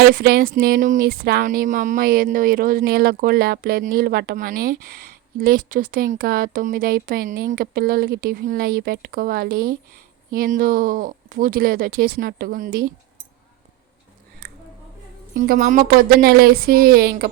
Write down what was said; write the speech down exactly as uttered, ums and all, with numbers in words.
Hi friends, నేను మీ శ్రావణి. మా అమ్మ ఏందో ఈరోజు నీళ్ళకు కూడా లేపలేదు, నీళ్ళు పట్టమని. లేచి చూస్తే ఇంకా తొమ్మిది అయిపోయింది. ఇంకా పిల్లలకి టిఫిన్లు అవి పెట్టుకోవాలి. ఏందో పూజలు ఏదో చేసినట్టుగా ఉంది. ఇంకా మా అమ్మ పొద్దున్నే లేచి ఇంకా.